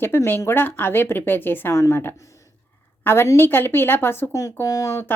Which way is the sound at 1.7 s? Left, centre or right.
Left.